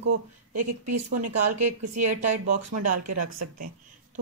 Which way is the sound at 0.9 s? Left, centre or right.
Right.